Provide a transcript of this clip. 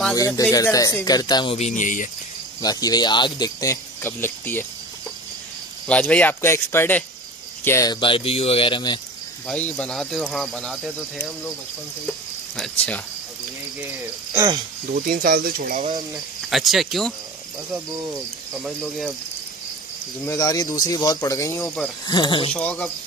मुबीन तो करता है मुबीन यही है। बाकी भाई आग देखते हैं कब लगती है। वाज भाई आपका एक्सपर्ट है क्या है बारबेक्यू वगैरह में? भाई बनाते हो? हाँ बनाते तो थे हम लोग बचपन से ही। अच्छा, अब ये कि 2-3 साल से छोड़ा हुआ है हमने। अच्छा क्यों? बस अब वो समझ लो कि अब जिम्मेदारी दूसरी बहुत पड़ गई है ऊपर, वो शौक अब।